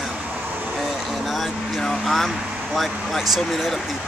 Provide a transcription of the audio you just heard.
And I, you know, I'm like so many other people.